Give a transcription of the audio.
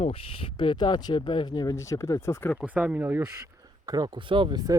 Pytacie, pewnie będziecie pytać, co z krokusami. No już krokusowy sezon.